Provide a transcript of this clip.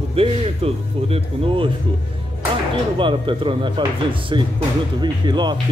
Por dentro conosco, aqui no Bar Petrônio, na quadra 206, conjunto 20 lote.